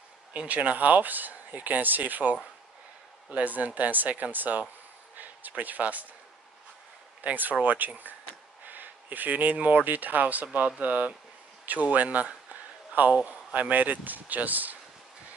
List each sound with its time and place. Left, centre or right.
0.5 s speech: right
3.3 s speech: right
5.1 s a sound: right
5.6 s speech: right
7.2 s speech: right
11.6 s a sound: right
13.1 s speech: right